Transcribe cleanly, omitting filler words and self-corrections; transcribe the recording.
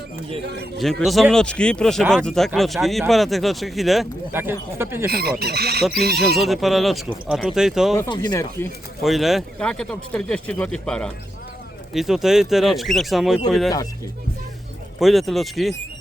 Dziękuję. To są loczki, proszę bardzo, tak, loczki. I para tych loczek ile? Takie 150 zł. 150 zł para loczków. A tutaj to To są winerki. po ile? Takie to 40 zł para. I tutaj te loczki tak samo i po ile? Ptaszki. Po ile te loczki?